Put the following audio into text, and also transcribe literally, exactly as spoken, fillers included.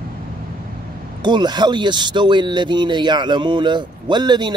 قُلْ هَلْ يَسْتَوِي الَّذِينَ يَعْلَمُونَ وَالَّذِينَ.